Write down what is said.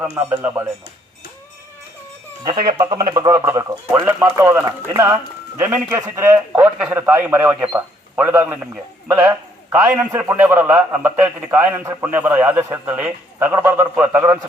ಅನ್ನ ಬೆಲ್ಲ ಬಾಳೆಹಣ್ಣು ಜೊತೆಗೆ ಪಕ್ಕ ಮನೆ ಬಂಡವಾಳ ಬಿಡಬೇಕು. ಒಳ್ಳೇದು ಮಾಡ್ತಾ ಹೋಗೋಣ. ಇನ್ನ ಜಮೀನು ಕೇಸ್ ಇದ್ರೆ, ಕೋರ್ಟ್ ಕೇಸ್ ಇದ್ರೆ ತಾಯಿ ಮರೆ ಹೋಗ್ಯಪ್ಪ, ಒಳ್ಳೇದಾಗ್ಲಿ ನಿಮಗೆ. ಆಮೇಲೆ ಕಾಯಿ ನೆನ್ಸಿದ್ರೆ ಪುಣ್ಯ ಬರಲ್ಲ. ನಾನು ಮತ್ತೆ ಹೇಳ್ತೀನಿ, ಕಾಯಿ ನೆನ್ಸಿದ್ರೆ ಪುಣ್ಯ ಬರಲ್ಲ. ಯಾವುದೇ ಕ್ಷೇತ್ರದಲ್ಲಿ ತಗಡು ಬರ್ದವ್ರು ತಗಡು.